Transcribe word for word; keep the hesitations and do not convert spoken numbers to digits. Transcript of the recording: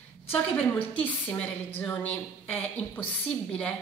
Ciò che per moltissime religioni è impossibile.